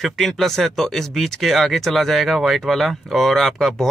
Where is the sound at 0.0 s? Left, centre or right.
Centre.